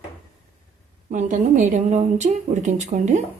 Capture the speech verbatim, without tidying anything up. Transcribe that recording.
మంటను మీడియంలో ఉంచి ఉడికించుకోండి.